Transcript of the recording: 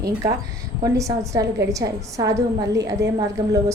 ఇంకా కొన్ని సంవత్సరాలు గడిచాయి. సాధువు మళ్ళీ అదే మార్గంలో.